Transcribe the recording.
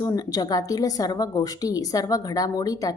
जगातील सर्व गोष्टी, सर्व घडामोडी.